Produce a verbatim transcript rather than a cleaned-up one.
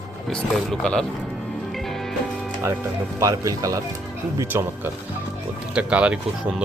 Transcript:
Sky blue colour, আর একটা হলো purple colour, খুবই চমৎকার। প্রত্যেকটা কালারই খুব সুন্দর।